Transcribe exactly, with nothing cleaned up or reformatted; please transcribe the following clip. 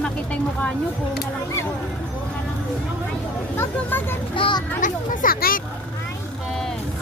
Makita yung mukha nyo, puro na lang puro na lang. Pag gumaganto, mas masakit. Eh.